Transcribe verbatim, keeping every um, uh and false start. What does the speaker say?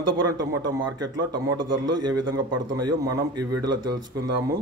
Anantapuram tomato మార్కెట్లో tomato ధరలు ఏ విధంగా పడుతున్నాయో మనం ఈ వీడియోలో తెలుసుకుందాము.